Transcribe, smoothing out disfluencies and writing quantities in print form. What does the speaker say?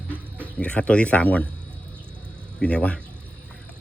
เดี๋ยวคัดตัวที่สามก่อน อยู่ไหนวะ